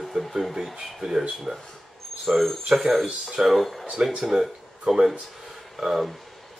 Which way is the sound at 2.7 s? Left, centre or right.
Centre.